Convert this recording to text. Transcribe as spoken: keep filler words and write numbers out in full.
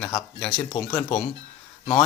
นะครับ อย่างเช่นผมเพื่อนผม น้อย